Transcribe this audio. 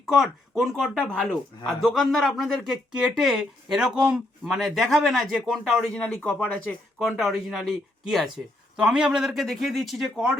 Cord, কোন কর্ডটা ভালো। আর দোকানদার আপনাদেরকে কেটে এরকম মানে দেখাবে না যে কোনটা অরিজিনালি কপার আছে, কোনটা অরিজিনালি কি আছে। তো আমি আপনাদেরকে দেখিয়ে দিচ্ছি যে কর্ড।